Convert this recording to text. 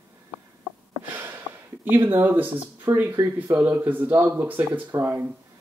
Even though this is a pretty creepy photo because the dog looks like it's crying.